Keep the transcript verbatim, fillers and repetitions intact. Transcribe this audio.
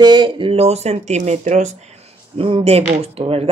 De los centímetros de busto, ¿verdad?